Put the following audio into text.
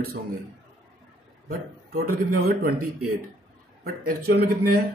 होंगे, but total कितने हो गए? 28, बट एक्चुअल में कितने हैं?